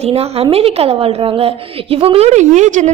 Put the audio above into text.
பார்த்தீங்கன்னா அமெரிக்காவில் வாழ்கிறாங்க. இவங்களோட ஏஜ் என்ன?